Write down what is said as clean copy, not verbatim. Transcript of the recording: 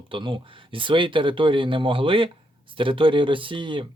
Тобто, ну, зі своєї території не могли, з території Росії.